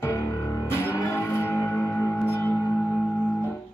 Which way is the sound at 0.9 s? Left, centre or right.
Left.